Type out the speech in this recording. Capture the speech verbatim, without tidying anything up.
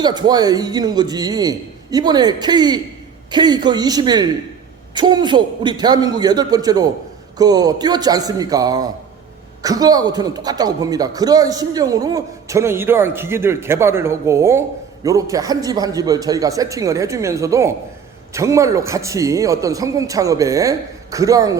가 좋아야 이기는 거지. 이번에 K, K 그 이십일 초음속 우리 대한민국 여덟 번째로 그 띄웠지 않습니까? 그거하고 저는 똑같다고 봅니다. 그러한 심정으로 저는 이러한 기계들 개발을 하고 요렇게 한 집 한 집을 저희가 세팅을 해주면서도 정말로 같이 어떤 성공 창업에 그러한